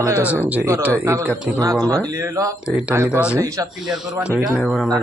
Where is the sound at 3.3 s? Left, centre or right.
Right.